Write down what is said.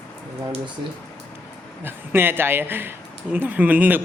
ลองดูซิ แน่ใจอะมันหนึบ